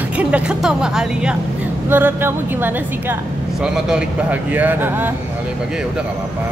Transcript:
Makin deket sama Alia. Menurut kamu gimana sih, Kak? Selama Thoriq bahagia dan Alia bahagia ya udah nggak apa-apa.